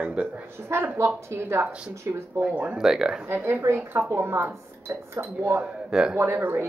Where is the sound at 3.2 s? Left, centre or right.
Right.